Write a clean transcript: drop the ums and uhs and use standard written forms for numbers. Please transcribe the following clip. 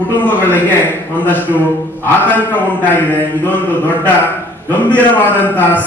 ಕುಟುಂಬಗಳಿಗೆ ಒಂದಷ್ಟು ಆತಂಕ ಉಂಟಾಗಿದೆ. ಇದೊಂದು ದೊಡ್ಡ ಗಂಭೀರವಾದಂತಹ.